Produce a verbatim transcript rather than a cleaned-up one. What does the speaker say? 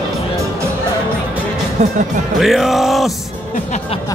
Rios!